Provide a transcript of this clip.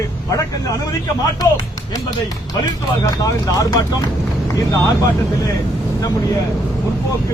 வழக்கறிஞர் அனுமதிக்க மாட்டோம் என்பதை வலியுறுத்துவதற்காக இந்த ஆர்ப்பாட்டம். இந்த ஆர்ப்பாட்டத்திலே நம்முடைய முற்போக்கு.